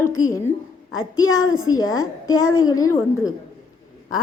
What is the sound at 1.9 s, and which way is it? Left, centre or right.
Speech, left.